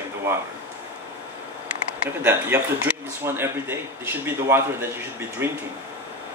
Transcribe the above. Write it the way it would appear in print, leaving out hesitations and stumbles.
The water. Look at that. You have to drink this one every day. This should be the water that you should be drinking.